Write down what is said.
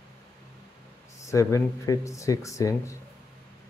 7 feet 6 inch.